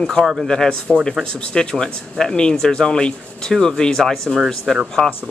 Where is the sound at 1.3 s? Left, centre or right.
Centre.